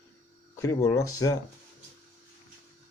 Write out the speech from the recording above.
Klip olarak size.